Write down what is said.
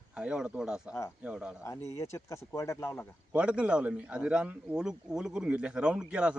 हा एवढा तोडा असा. एवढा आडा. आणि याच्यात कसं कोरड्यात लावला का? कोरड्यात नाही लावला मी. आधी रान ओलू ओलू करून घेतली, असं राऊंड केला असं.